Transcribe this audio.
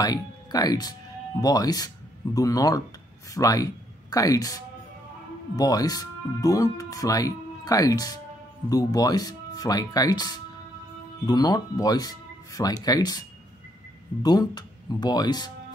Kites. Boys do not fly kites. Boys don't fly kites. Do boys fly kites? Do not boys fly kites? Don't boys